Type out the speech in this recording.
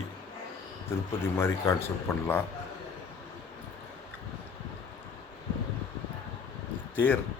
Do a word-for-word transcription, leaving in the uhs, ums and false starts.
திருப்பதி மாதிரி கான்செப்ட் பண்ணலாம். தேர்.